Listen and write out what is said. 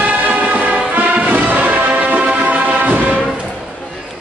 (no speech)